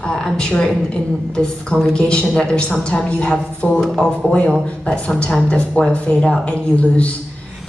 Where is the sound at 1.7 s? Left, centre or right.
Centre.